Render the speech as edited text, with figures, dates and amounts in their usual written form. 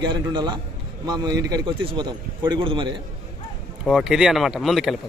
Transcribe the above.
Guarantee ఉండాలా, మా ఇంటికాడికి వచ్చి తీసుకుపోతాం, పొడికూడదు మరి. ఓకే, ఇది అనమాట. ముందుకెళ్ళిపోతాం.